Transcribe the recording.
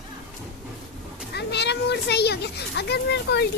अब मेरा मूड सही हो गया। अगर मेरे को उल्टी।